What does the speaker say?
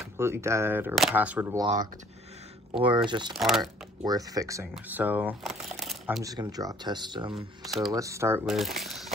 Completely dead or password blocked or just aren't worth fixing. So I'm just gonna drop test them. So let's start with